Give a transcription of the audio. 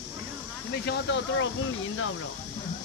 没想到多少公里，你知道不知道？